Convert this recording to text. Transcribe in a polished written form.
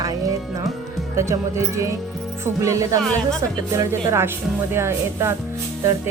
आहेत ना, त्याच्यामध्ये जे फुगलेले तांदूळ असतात सफेद कलरचे, तर राशनमध्ये येतात, तर ते.